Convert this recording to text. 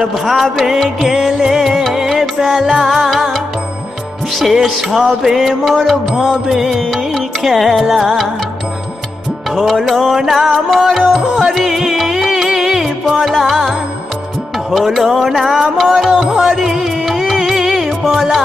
ভাবে গেলে বেলা শেষ হবে মোর ভবে খেলা। হলো না মোর হরি বলা, হলো না মোর হরি বলা।